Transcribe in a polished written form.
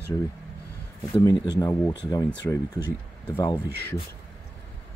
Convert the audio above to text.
Through it. At the minute there's no water going through because the valve is shut.